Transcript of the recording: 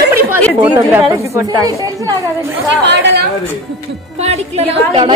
Photographers போட்டாங்க. பாடலாம், பாடிக்கலாம்.